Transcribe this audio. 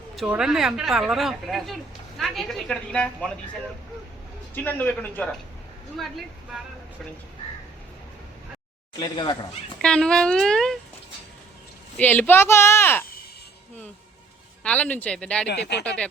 చూడండి ఎంత అల్లరో. ఇక్కడ దిగినా మొన్న తీసాను. చిన్న, నువ్వు ఇక్కడ నుంచోరా, ఇక్కడ నుంచి లేదు కదా అక్కడ. కనుబాబు వెళ్ళిపోకో. అలా నుంచి అయితే డాడీ ఫోటో.